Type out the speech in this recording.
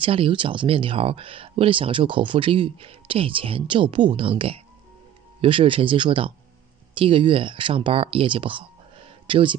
家里有饺子面条，为了享受口腹之欲，这钱就不能给。于是陈鑫说道：第一个月上班业绩不好，只有几。